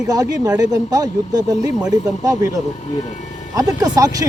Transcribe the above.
ನಡೆದಂತ ಯುದ್ಧದಲ್ಲಿ ಮಡಿದಂತ ವೀರರು. ವೀರರು. ಅದಕ್ಕೆ ಸಾಕ್ಷಿ.